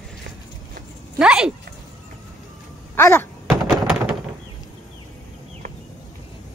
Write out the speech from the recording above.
नहीं, आजा।